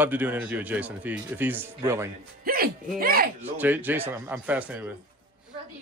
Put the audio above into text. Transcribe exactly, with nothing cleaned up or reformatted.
Love to do an interview with Jason if he if he's willing. Yeah. J- Jason, I'm, I'm fascinated with.